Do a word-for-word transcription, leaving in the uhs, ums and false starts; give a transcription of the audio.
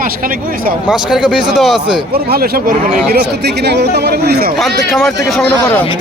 মাসখানেক হইছাও। মাসখানেক বীজ দেওয়া আছে। গরু ভালো, সব গরু ভালো, গৃহস্থ থেকে কিনা গরু তো আমার বুঝছাও। প্রান্তিক খামার থেকে সংগ্রহ করা।